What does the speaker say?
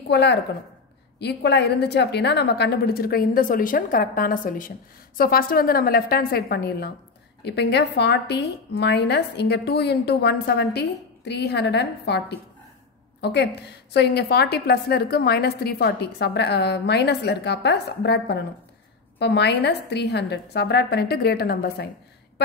ஈக்குவலாக இருக்கணும். ஈக்குவலாக இருந்துச்சு அப்படின்னா நம்ம கண்டுபிடிச்சிருக்கிற இந்த சொல்யூஷன் கரெக்டான solution. So first வந்து நம்ம left hand side பண்ணிடலாம். இப்போ இங்கே 40 மைனஸ் இங்கே 2 into 170 340. Okay, so இங்கே 40 ப்ளஸில் இருக்குது, மைனஸ் 340 மைனஸில் இருக்குது. அப்போ சப்ராக்ட் பண்ணணும். இப்போ மைனஸ் 300 சப்ராக்ட் பண்ணிவிட்டு greater number sign. இப்போ